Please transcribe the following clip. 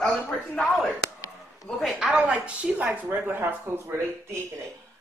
Only $14. Okay, I don't like, she likes regular house coats where they thick and they.